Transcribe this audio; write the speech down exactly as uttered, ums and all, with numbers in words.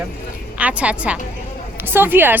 আচ্ছা আচ্ছা। So viewers.